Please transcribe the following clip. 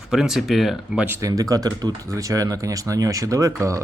В принципі, бачите, індикатор тут, звичайно, звісно, на нього ще далеко.